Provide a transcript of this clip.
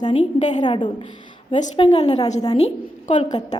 Dehradun. West ಬೆಂಗಾಲ್ನ Rajdhani Kolkata.